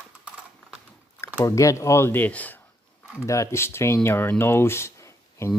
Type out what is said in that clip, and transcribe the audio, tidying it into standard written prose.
Forget all this that strain your nose and